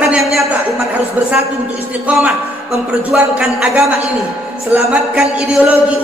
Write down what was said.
Yang nyata, umat harus bersatu untuk istiqomah memperjuangkan agama ini. Selamatkan ideologi.